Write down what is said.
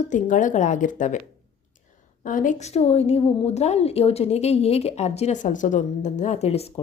ತಿಂಗಳುಗಳಾಗಿರ್ತವೆ. Next ನೀವು ಮುದ್ರಾ ಯೋಜನೆಗೆ ಹೇಗೆ ಅರ್ಜಿನ ಸಲ್ಲಿಸೋದು ಅನ್ನೋದನ್ನು ತಿಳಿಸ್ಕೊಡ್ತೀನಿ.